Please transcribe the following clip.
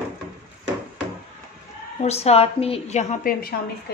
और साथ में यहाँ पे हम शामिल।